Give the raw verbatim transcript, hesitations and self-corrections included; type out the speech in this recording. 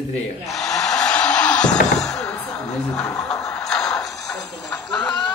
Trigo. Ese trigo.